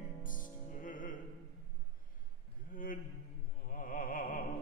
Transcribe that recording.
Liebsten genannt.